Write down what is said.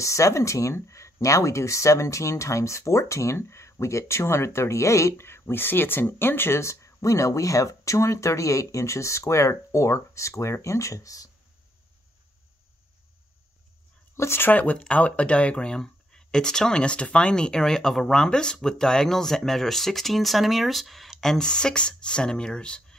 17. Now we do 17 times 14. We get 238. We see it's in inches. We know we have 238 inches squared, or square inches. Let's try it without a diagram. It's telling us to find the area of a rhombus with diagonals that measure 16 centimeters and 6 centimeters.